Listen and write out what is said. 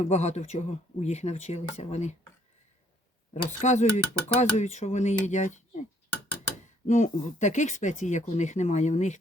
Багато в чого у їх навчилися вони. Розказують, показують, що вони їдять. Ну, таких спецій, як у них, немає. У них.